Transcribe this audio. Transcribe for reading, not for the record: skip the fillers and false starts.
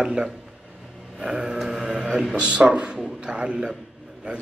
علم الصرف وتعلم.